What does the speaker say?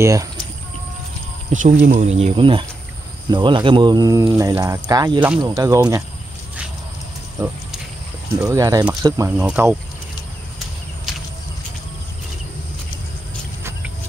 Nó xuống dưới mương này nhiều lắm nè. Nửa là cái mương này là cá dữ lắm luôn, cá gôn nha. Nửa ra đây mặc sức mà ngồi câu.